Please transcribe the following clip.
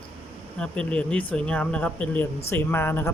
นะเป็นเหรียญที่สวยงามนะครับ เป็นเหรียญเสมานะครับ